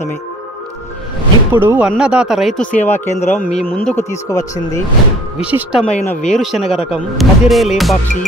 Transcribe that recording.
ఇప్పుడు అన్నదాత రైతు సేవా కేంద్రం మీ ముందుకు తీసుకువచ్చింది విశిష్టమైన వేరుశనగ రకం కదిరే లేపాక్షి